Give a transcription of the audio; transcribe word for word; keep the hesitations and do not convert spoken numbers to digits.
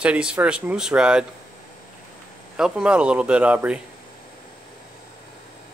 Teddy's first moose ride. Help him out a little bit, Aubrey.